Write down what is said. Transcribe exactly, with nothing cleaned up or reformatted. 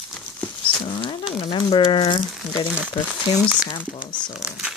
So I don't remember getting a perfume sample, so.